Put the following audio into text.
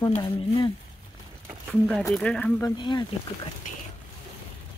나면은 분갈이를 한번 해야 될 것 같아요.